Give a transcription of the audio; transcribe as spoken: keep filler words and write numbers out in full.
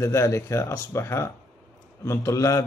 ذلك أصبح من طلاب.